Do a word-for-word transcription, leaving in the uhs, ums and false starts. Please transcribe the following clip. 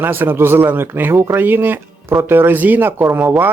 Внесена до Зеленої книги України, протиерозійна, кормова.